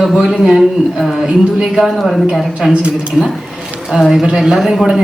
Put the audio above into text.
ടർബോയിൽ ഞാൻ ഇന്ദുലേഖ എന്ന് പറയുന്ന ക്യാരക്ടറാണ് ചെയ്തിരിക്കുന്നത്. ഇവരുടെ എല്ലാവരുടെയും കൂടെ.